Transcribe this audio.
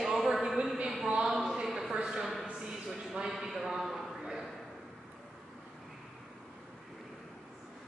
Over, he wouldn't be wrong to take the first jump he sees, which might be the wrong one for you.